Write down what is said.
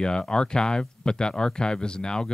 archive, but that archive is now going